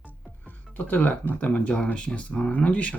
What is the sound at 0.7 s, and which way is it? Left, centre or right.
Speech, left.